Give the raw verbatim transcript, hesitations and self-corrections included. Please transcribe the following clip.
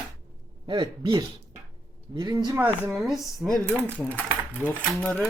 Evet, bir. Birinci malzememiz ne biliyor musunuz? Yosunları.